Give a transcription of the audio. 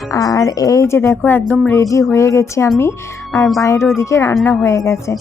আর এই যে দেখো একদম রেডি হয়ে গেছি আমি, আর মায়ের ওদিকে রান্না হয়ে গেছে।